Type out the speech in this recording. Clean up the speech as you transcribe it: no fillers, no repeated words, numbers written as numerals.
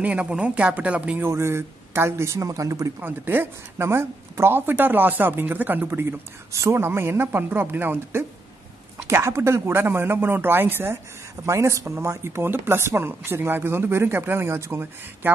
என்ன பண்ணுவோம், கேபிட்டல் அப்படிங்கிற ஒரு கால்குலேஷன் நம்ம கண்டுபிடிப்போம். வந்துட்டு நம்ம profit R loss அப்படிங்கிறத கண்டுபிடிக்கணும். ஸோ நம்ம என்ன பண்ணுறோம் அப்படின்னா வந்துட்டு கேபிட்டல் கூட நம்ம என்ன பண்ணுவோம், டிராயிங்ஸை மைனஸ் பண்ணணுமா, இப்போ வந்து ப்ளஸ் பண்ணணும், சரிங்களா? இப்போ இது வந்து வெறும் கேபிட்டல் நீங்கள் வச்சுக்கோங்க.